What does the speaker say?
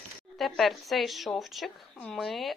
Тепер цей шовчик ми